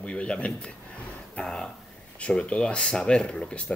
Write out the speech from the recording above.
Muy bellamente, sobre todo a saber lo que está.